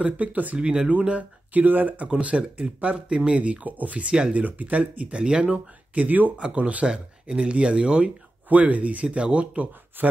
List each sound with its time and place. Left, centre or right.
0.0 s speech: right
0.6 s speech: right
0.9 s speech: right
2.0 s speech: right
5.2 s speech: right
5.5 s speech: right
6.3 s speech: right
6.9 s speech: right
8.5 s speech: right
9.0 s speech: right
10.0 s speech: right